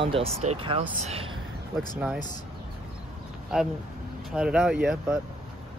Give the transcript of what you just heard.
Hallandale Steakhouse. Looks nice. I haven't tried it out yet, but